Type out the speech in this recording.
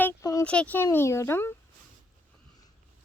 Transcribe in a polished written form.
Çekemiyorum.